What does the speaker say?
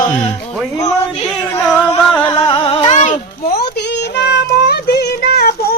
ওই মদিনাওয়ালা। তাই মদিনা মদিনা।